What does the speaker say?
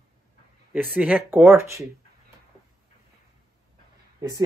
Esse recorte. Esse